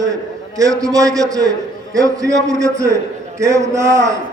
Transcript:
কেউ দুবাই গেছে, কেউ সিঙ্গাপুর গেছে, কেউ নাই।